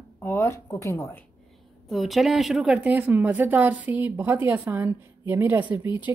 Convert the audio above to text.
और cooking oil. तो चलें शुरू करते हैं इस मज़ेदार सी बहुत ही आसान यमी रेसिपी।